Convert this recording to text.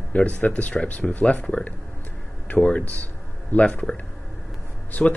Notice that the stripes move leftward, towards leftward. So what